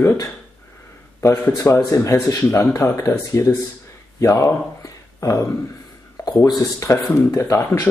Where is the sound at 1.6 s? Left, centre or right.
Left.